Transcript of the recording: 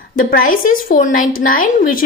The price is 499, which